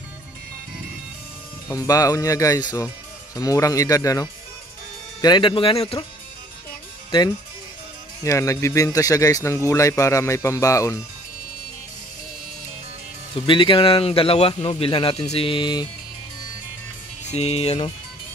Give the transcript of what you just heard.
Pambaon niya, guys, oh. Sa murang edad, ano. Pira edad mo gani, otro? 10. 10? Yan, nagbibenta siya, guys, ng gulay para may pambaon. So bili ka ng dalawa, no? Bilhan natin si ano.